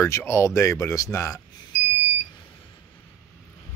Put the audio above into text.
All day, but it's not.